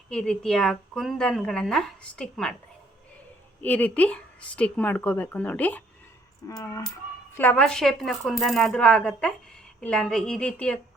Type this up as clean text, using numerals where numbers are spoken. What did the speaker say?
ಈ ರೀತಿಯ ಕುಂದನ್ಗಳನ್ನು ಸ್ಟಿಕ್ ಮಾಡಿದೆ. ಈ ರೀತಿ ಸ್ಟಿಕ್ ಮಾಡ್ಕೋಬೇಕು ನೋಡಿ. ಫ್ಲವರ್ ಶೇಪ್ನ ಕುಂದನಾದರೂ ಆಗುತ್ತೆ, ಇಲ್ಲಾಂದರೆ ಈ ರೀತಿಯ.